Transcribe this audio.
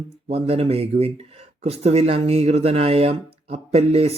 വന്ദനമേകുവിൻ. ക്രിസ്തുവിൽ അംഗീകൃതനായ അപ്പെല്ലേസ്.